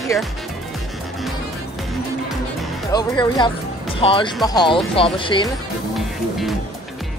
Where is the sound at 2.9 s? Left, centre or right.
Centre.